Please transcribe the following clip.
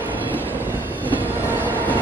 (no speech)